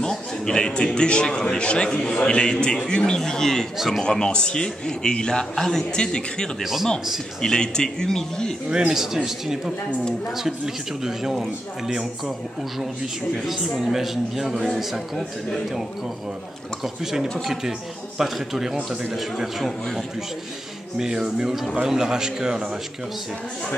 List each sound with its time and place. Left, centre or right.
0.0 s a man's voice: centre
3.2 s a man's voice: centre
6.6 s a man's voice: centre
7.4 s a man's voice: centre
8.6 s a man's voice: centre
16.8 s a man's voice: centre
21.0 s a man's voice: centre